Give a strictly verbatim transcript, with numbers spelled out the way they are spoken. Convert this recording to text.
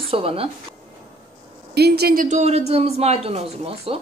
Soğanı, ince ince doğradığımız maydanozumuzu.